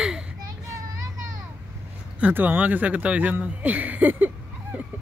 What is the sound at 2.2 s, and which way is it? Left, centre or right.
Speech, right.